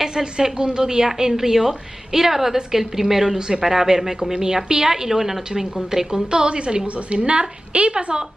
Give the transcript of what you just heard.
Es el segundo día en Río y la verdad es que el primero lo usé para verme con mi amiga Pía y luego en la noche me encontré con todos y salimos a cenar y pasó.